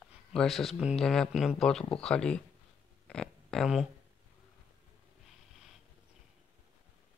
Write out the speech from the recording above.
Guys इस बंदे ने अपनी बहुत वो खाली एमओ।